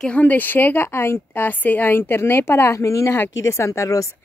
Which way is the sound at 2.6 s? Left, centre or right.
Left.